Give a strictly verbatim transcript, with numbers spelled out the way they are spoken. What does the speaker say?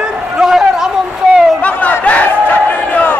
বিদ্রোহের আমন্ত্রণ। বাংলাদেশ ছাত্র ইউনিয়ন।